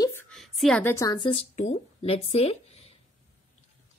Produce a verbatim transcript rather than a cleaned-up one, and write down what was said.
See other chances too. Let's say.